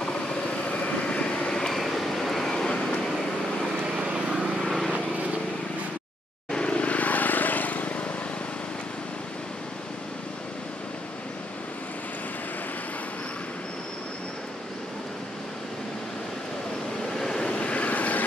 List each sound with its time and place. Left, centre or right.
0.7 s vehicle: left
1.7 s vehicle: centre
3.9 s vehicle: centre
6.5 s vehicle: left
17.1 s vehicle: centre
17.5 s vehicle: left